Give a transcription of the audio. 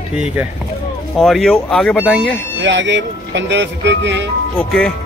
ठीक है, और ये आगे बताएंगे? ये आगे 15 रुपये के हैं। ओके।